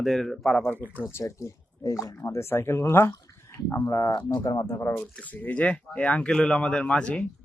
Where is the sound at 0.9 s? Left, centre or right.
Left.